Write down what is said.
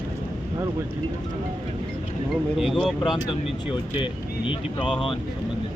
ఎగువ ప్రాంతం నుంచి వచ్చే నీటి ప్రవాహానికి సంబంధించి.